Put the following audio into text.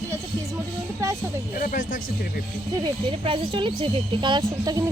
ঠিক আছে, পিস মোটিভের মধ্যে প্রাইস কত এগুলো? এটা প্রাইস থাকছে 350। 350। এটা প্রাইস হচ্ছে 350। কালার স্যুটটা কিন্তু।